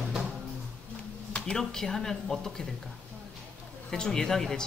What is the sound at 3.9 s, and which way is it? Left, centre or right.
Speech, centre.